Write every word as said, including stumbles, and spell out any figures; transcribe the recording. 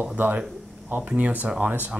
The opinions are honest.